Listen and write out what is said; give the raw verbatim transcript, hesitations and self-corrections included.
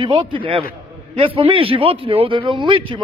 Životinje, evo. Jesmo mi životinje ovdje, ličimo.